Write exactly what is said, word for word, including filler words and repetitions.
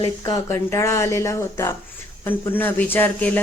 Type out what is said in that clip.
इतका कंटाळा आलेला होता, पण पुन्हा विचार केला.